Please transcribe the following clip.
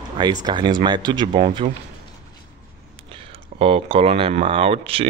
Aí, esse Carlinhos Maia é tudo de bom, viu? Ó, Colônia Malte.